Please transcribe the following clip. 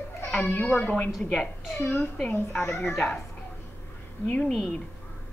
And you are going to get two things out of your desk. You need